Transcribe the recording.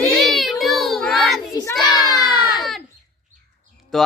3, 2, 1, start. তো।